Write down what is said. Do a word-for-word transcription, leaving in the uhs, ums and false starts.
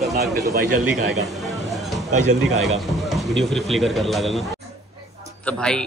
खतरनाक दे दो भाई, जल्दी खाएगा भाई, जल्दी खाएगा. व्हिडिओ फिर फ्लिकर करायला लागेल ना. तर भाई.